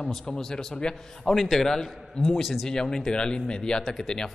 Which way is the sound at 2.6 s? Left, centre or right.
Centre.